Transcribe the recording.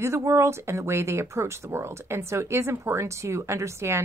The world and the way they approach the world. And so it is important to understand.